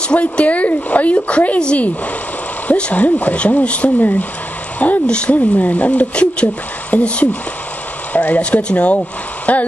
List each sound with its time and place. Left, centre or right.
0.1 s speech: left
2.7 s speech: left
4.0 s speech: left
5.0 s speech: left
8.4 s speech: left